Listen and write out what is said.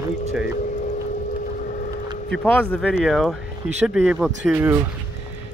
Heat tape. If you pause the video, you should be able to